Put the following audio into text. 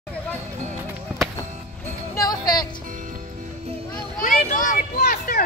No effect. We need the leg blaster!